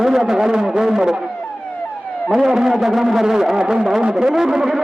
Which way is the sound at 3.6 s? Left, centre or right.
Right.